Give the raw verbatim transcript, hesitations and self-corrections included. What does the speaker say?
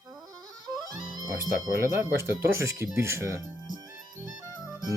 Ось так виглядає. Бачите, трошечки більше.